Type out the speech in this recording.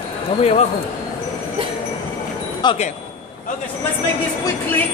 Está muy abajo. Okay. Okay, so let's make this quickly.